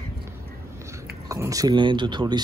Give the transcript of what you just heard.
कौन सी लें जो थोड़ी।